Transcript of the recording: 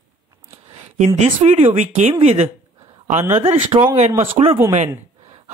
In this video we came with another strong and muscular woman.